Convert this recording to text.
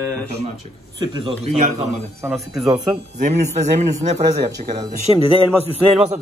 Bakalım ne yapacak. Çünkü Sürpriz olsun sana. yer kalmadı. Sana sürpriz olsun. Zemin üstüne zemin üstüne freze yapacak herhalde. Şimdi de elmas üstüne elmas.